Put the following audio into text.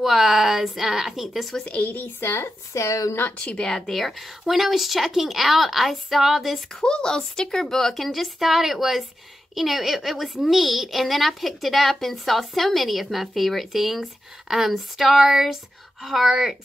Was, I think this was 80 cents, so not too bad there. When I was checking out, I saw this cool little sticker book and just thought it was, you know, it was neat. And then I picked it up and saw so many of my favorite things. Stars, hearts,